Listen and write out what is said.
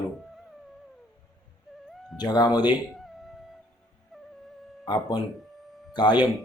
जगामध्ये आपण कायम.